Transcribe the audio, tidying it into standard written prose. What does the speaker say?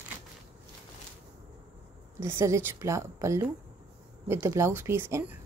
This is a rich pallu with the blouse piece in.